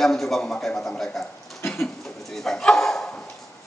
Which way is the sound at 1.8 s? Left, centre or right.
Centre.